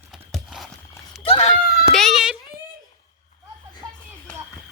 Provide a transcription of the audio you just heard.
Değil.